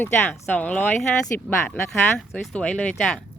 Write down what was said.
จ้ะ250 บาทนะคะ สวยๆเลยจ้ะ